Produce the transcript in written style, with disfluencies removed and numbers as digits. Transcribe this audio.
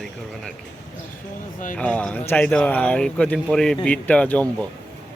করবেন আর কি। হ্যাঁ, চাহিদা আর কদিন পরে ভিড়টা জমবো।